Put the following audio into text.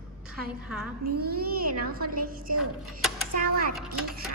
ใครคะ นี่น้องคนเล็กสุดสวัสดีค่ะ